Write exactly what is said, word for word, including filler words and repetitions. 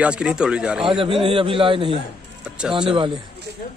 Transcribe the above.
आज की नहीं तोड़ी जा रही है? आज अभी नहीं, अभी लाए नहीं है। अच्छा, आने वाले हैं।